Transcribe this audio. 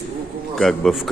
Как бы в